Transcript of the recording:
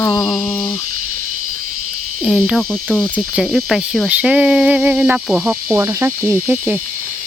Em đâu của tôi thì chạy ướp bài xưa sẽ nắp của họ qua nó sát gì thế chị.